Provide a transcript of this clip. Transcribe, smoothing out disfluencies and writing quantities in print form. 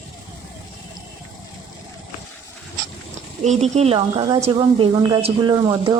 এইদিকে লঙ্কা গাছ এবং বেগুন গাছগুলোর মধ্যেও